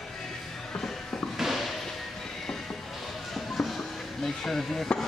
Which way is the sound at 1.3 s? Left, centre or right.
Centre.